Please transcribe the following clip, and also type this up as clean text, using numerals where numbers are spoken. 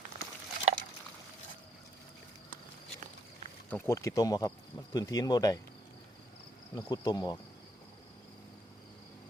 ต้องขุดขี้ตมออกครับ มันพื้นที่มันบ่ได้ ต้องขุดตมออก